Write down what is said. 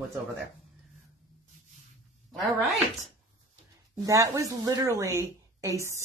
What's over there. All right. That was literally a